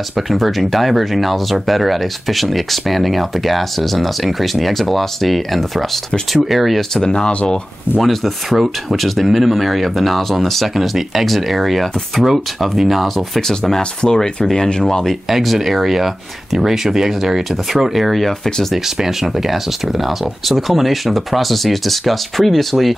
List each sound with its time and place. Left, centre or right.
0.3 s speech: centre
7.0 s speech: centre
8.0 s speech: centre
13.5 s speech: centre
15.2 s speech: centre
18.9 s speech: centre